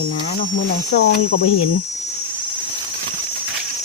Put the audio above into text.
หนาเนาะ มื้อนั้นส่องอยู่ก็บ่เห็น